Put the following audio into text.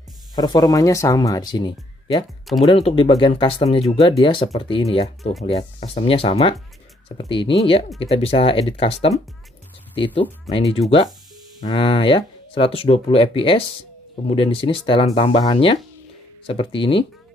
Performanya sama di sini ya. Kemudian untuk di bagian customnya juga dia seperti ini ya. Tuh lihat, customnya sama seperti ini ya. Kita bisa edit custom seperti itu. Nah, ini juga. Nah ya, 120 fps. Kemudian di sini setelan tambahannya seperti ini.